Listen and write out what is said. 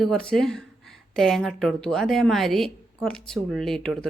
കുറച്ച് തേങ്ങ ഇട്ട് കൊടുത്തു. അതേമാതിരി കുറച്ച് ഉള്ളി ഇട്ട് കൊടുത്തു.